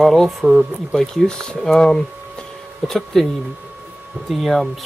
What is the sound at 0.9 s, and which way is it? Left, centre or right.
Speech, centre.